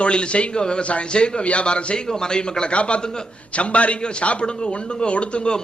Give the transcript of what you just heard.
தொழில் செய்யுங்க, விவசாயம் செய்யுங்க, வியாபாரம் செய்யுங்க, மனைவி மக்களை காப்பாத்துங்க, சம்பாதிங்க, சாப்பிடுங்க, உண்ணுங்க, உடுத்துங்க.